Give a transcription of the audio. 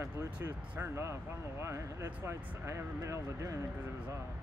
My Bluetooth turned off. I don't know why. That's why I haven't been able to do anything, because it was off.